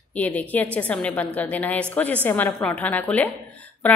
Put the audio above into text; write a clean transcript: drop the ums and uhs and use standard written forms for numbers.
ये देखिए अच्छे से हमने बंद कर देना है इसको, जिससे हमारा पराठा ना खुले।